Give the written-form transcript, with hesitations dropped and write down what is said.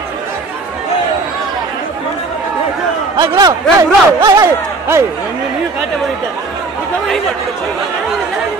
ನೀವು ಕಾಟೆ ಬರುತ್ತೆ.